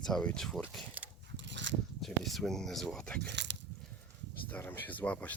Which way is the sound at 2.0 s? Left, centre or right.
Centre.